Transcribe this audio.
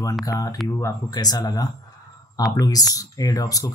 1 का रिव्यू आपको कैसा लगा। आप लोग इस एयरड्रॉप्स को।